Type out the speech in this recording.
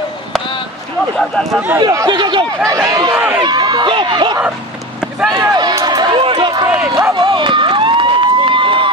Go, go, go! Up, up!